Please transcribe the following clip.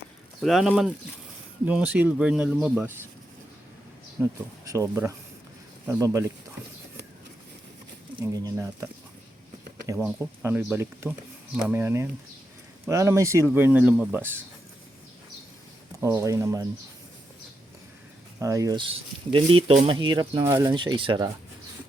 Wala naman yung silver na lumabas. Ano to? Sobra. Paano babalik to? Yung ganyan nata. Ewan ko, paano ibalik to? Mamaya na yan. Wala naman yung silver na lumabas. Okay naman. Ayos. Then dito, mahirap na nga lang siya isara.